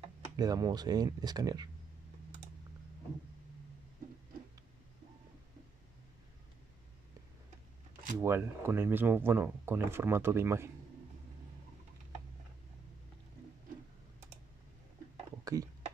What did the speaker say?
Le damos en escanear. Igual con el mismo, bueno, con el formato de imagen. Ok.